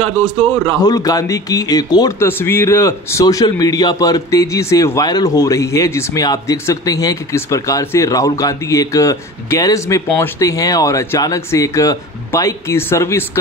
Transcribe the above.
दोस्तों, राहुल गांधी की एक और तस्वीर सोशल मीडिया पर तेजी से वायरल हो रही है, जिसमें आप देख सकते हैं कि किस प्रकार से राहुल गांधी एक गैरेज में पहुंचते हैं और अचानक से एक बाइक की सर्विस।